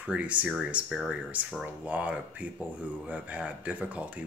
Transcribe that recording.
Pretty serious barriers for a lot of people who have had difficulty.